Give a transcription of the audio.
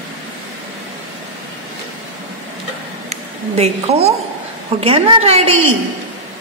देखो हो गया ना रेडी।